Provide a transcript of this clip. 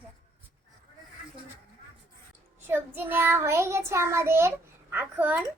সবজি নেওয়া হয়ে গেছে আমাদের। এখন।